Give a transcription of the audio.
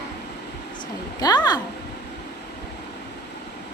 Saika.